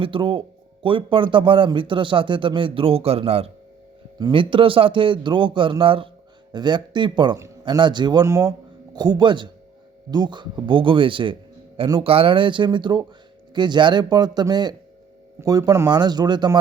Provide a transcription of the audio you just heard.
મિત્રો, કોઈ પણ તમારા મિત્ર સાથે તમે દ્રોહ કરનાર, મિત્ર સાથે દ્રોહ કરનાર વ્યક્તિ પણ એના જીવનમાં ખૂબ જ દુઃખ ભોગવે છે. એનું કારણ એ છે મિત્રો કે જ્યારે પણ તમે કોઈ પણ માણસ જોડે તમારા.